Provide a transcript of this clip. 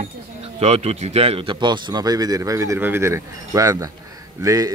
Sono tutti, tutto a posto, no? Fai vedere, fai vedere, fai vedere. Guarda, le